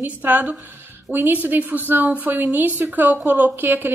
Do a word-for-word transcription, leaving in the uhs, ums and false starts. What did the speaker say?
Administrado. O início da infusão foi o início que eu coloquei aquele